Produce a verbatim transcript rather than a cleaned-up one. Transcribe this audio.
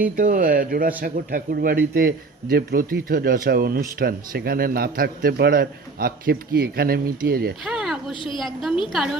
তো আহ, জোড়াসাঁকো ঠাকুরবাড়িতে যে প্রথিতযশা অনুষ্ঠান, সেখানে না থাকতে পারার আক্ষেপ কি এখানে মিটিয়ে যায়? হ্যাঁ, অবশ্যই, একদমই, কারণ।